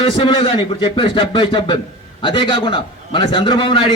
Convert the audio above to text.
విషయంలో కానీ ఇప్పుడు చెప్పారు step by step అని. అదే కాకుండా మన చంద్రబాబు నాయుడు.